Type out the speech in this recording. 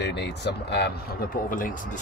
Do need some. I'm going to put all the links in the